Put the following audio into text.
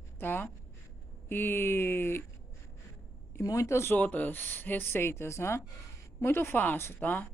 Tá? E muitas outras receitas, né? Muito fácil, tá?